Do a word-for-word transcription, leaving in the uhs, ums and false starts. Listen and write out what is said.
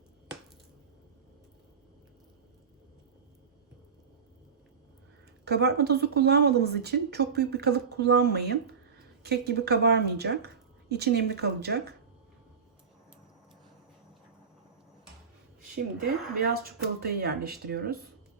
Kabartma tozu kullanmadığımız için çok büyük bir kalıp kullanmayın. Kek gibi kabarmayacak. İçi nemli kalacak. Şimdi beyaz çikolatayı yerleştiriyoruz.